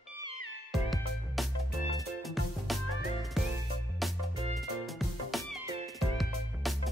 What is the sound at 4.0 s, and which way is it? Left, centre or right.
Music, centre.